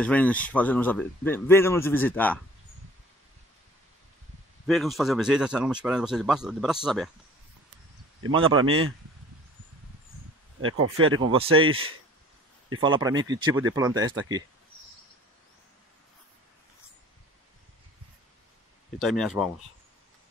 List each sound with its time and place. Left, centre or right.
0.0 s a man's voice: centre
4.6 s a man's voice: centre
8.5 s speech: right
10.6 s speech: right
12.8 s speech: centre
18.9 s a man's voice: centre